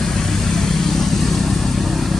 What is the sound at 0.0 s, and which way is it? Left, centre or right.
Vehicle, centre.